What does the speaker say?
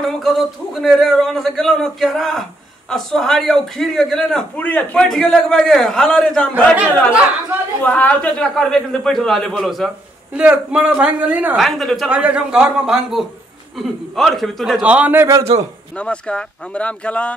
हम कतौ थूक नहीं रे, ओना से गेलौ न केरा आ सोहारी आ खीर गेलै न पूरी बैठ गेलै के बागे हाला रे जाम भए गेल। तू आउते तोरा करबे के बैठ रहले बोलो सर। ले मना भांग देली ना, भांग देलियो। चल। आब हम घर में भांगबो। और खेबी तू ले जो। हां नहीं भेल छौ। नमस्कार, हम राम खेलान।